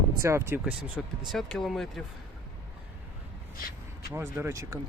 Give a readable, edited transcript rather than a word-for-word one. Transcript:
Ця автівка 750 км. Ось, до речі,